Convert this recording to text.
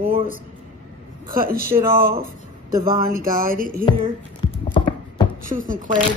Swords, cutting shit off, divinely guided here. Truth and clarity.